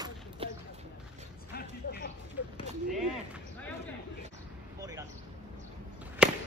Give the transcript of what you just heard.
ボールいらん。